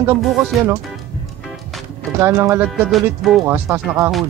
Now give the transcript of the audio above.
Hanggang bukas yan, oh. Pagka nangalad ka ulit bukas, tapos nakahuli.